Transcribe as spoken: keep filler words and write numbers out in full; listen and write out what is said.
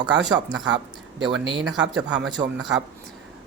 เก้า Shop นะครับ เดี๋ยววันนี้นะครับจะพามาชมนะครับ